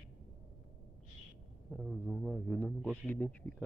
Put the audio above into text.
O zoom não ajuda, eu não consegui identificar.